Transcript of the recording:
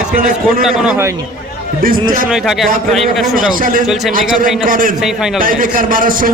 কিন্তু স্কোরটা কোনো হয়নি, 0-0ই থাকে। এখন tiebreaker shoot out চলছে, mega final, semifinal. Tiebreaker মারার।